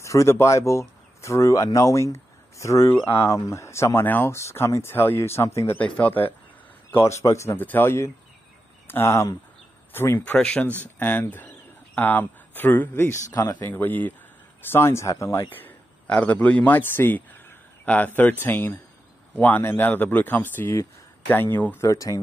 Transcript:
Through the Bible, through a knowing, through someone else coming to tell you something that they felt that God spoke to them to tell you, through impressions, and through these kind of things where signs happen, like out of the blue, you might see 13:1, and out of the blue comes to you Daniel 13.